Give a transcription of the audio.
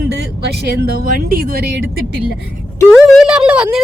പക്ഷെ എന്തോ വണ്ടി ഇതുവരെ എടുത്തിട്ടില്ല. ടൂ വീലറിൽ വന്നിരുന്ന.